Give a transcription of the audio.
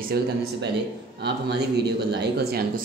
Disable करने से पहले आप हमारी वीडियो को लाइक और चैनल को।